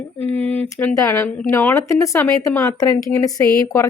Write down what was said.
എന്താണ് ഓണത്തിന്റെ സമയത്ത് മാത്രം എനിക്കിങ്ങനെ സേവ്.